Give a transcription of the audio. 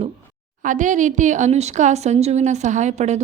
ಅದೇ ರೀತಿ ಅನುಷ್ಕಾ ಸಂಜುವಿನ ಸಹಾಯ ಪಡೆದು.